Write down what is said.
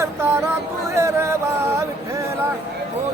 तारा तू रे बा विठ्ठला.